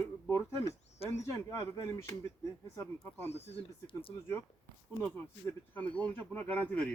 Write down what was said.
Boru temiz. Ben diyeceğim ki abi benim işim bitti. Hesabım kapandı. Sizin bir sıkıntınız yok. Bundan sonra size bir tıkanıklık olunca buna garanti veriyor.